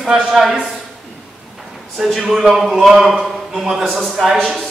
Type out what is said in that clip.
Para achar isso. Você dilui lá um cloro numa dessas caixas.